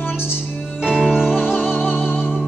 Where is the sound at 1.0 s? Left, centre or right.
Centre.